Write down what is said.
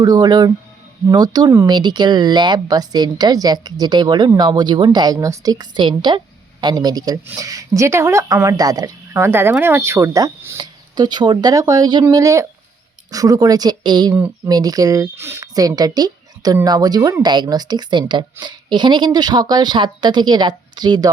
শুরু হলো নতুন মেডিকেল ল্যাব বা সেন্টার, যেটাই বলো নবজীবন diagnostic centre and medical, যেটা হলো আমার দাদার, আমার দাদা মানে আমার ছোটদা। তো ছোটদারা কয়েকজন মিলে শুরু করেছে এই মেডিকেল সেন্টারটি, তো নবজীবন ডায়াগনস্টিক সেন্টার। এখানে কিন্তু সকাল 7টা থেকে রাত্রি।